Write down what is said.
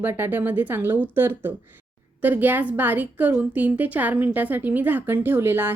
बटाट्यामध्ये चांगलं उतरतं. तर गॅस बारीक करून 3 ते 4 मिनिटासाठी मी झाकण ठेवलेलं आहे.